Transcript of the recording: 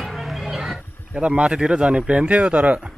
यता माथितिर जाने प्लान थियो, तर।